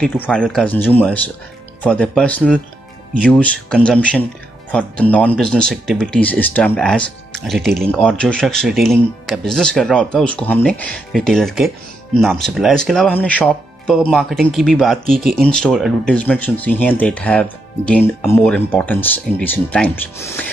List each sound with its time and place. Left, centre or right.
0.0 s speech: centre